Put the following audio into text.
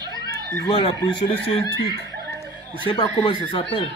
Ils vont la positionner sur un truc. Je ne sais pas comment ça s'appelle.